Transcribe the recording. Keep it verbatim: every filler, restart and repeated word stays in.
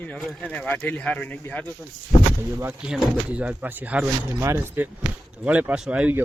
હવે છે ને વાઢેલી હારવાની એક દી હારતો હતો ને, હજી બાકી છે ને બધી જ પાછી હારવાની છે મારે જ તે. તો વળે પાછો આવી ગયો.